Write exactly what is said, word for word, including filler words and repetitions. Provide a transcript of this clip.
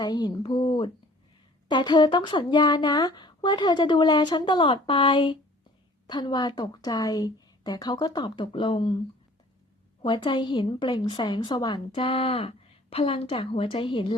หินพูด แต่เธอต้องสัญญานะ ว่าเธอจะดูแลฉันตลอดไป ธันวาตกใจ แต่เขาก็ตอบตกลง หัวใจหินเปล่งแสงสว่างจ้า พลังจากหัวใจหิน